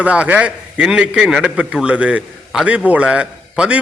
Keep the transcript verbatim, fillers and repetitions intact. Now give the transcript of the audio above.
எண்ணிக்கை நடைபெற்றுள்ளது. அதேபோல பதிவு.